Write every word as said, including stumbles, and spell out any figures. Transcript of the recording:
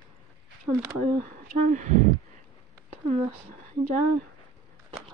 Turn the down. Turn this down.